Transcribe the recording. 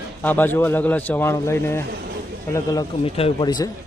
આ બાજુ અલગ અલગ ચવાણું લઈને અલગ અલગ મીઠાઈઓ પડી છે.